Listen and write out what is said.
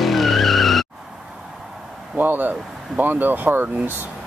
While that Bondo hardens,